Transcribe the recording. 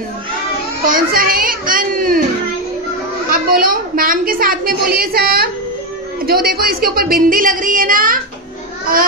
कौन सा है? अन। अब बोलो मैम के साथ में बोलिए सब। जो देखो इसके ऊपर बिंदी लग रही है ना,